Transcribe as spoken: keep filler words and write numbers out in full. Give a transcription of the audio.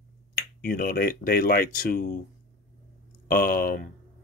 You know, they, they like to um,